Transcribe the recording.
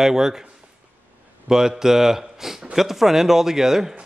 Work. But got the front end all together.